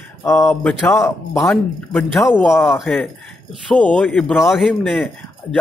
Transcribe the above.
बंझा हुआ है। सो इब्राहिम ने।